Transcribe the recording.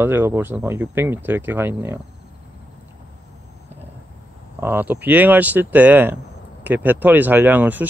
제가 벌써 막 600m 이렇게 가 있네요. 아, 또 비행하실 때 이렇게 배터리 잔량을